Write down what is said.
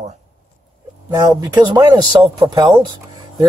Now, because mine is self-propelled,